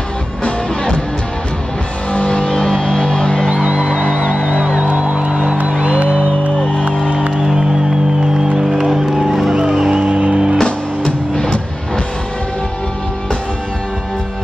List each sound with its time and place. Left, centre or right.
2.1 s music: left
4.5 s music: right
8.9 s music: centre
9.8 s music: right
11.1 s music: left